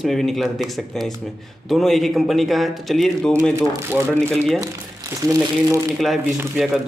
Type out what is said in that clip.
इसमें भी निकला था, देख सकते हैं। इसमें दोनों एक ही कंपनी का है। तो चलिए दो में दो पाउडर निकल गया। इसमें नकली नोट निकला है 20 रुपया का।